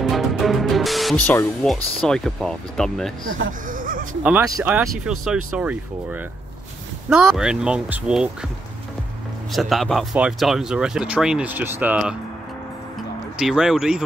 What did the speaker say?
I'm sorry, what psychopath has done this? I actually feel so sorry for it. No! We're in Monk's Walk. I've said that about 5 times already. The train is just derailed even.